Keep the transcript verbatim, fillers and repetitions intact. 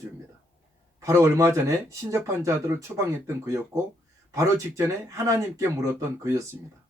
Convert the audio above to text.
바로 얼마 전에 신접한 자들을 추방했던 그였고 바로 직전에 하나님께 물었던 그였습니다.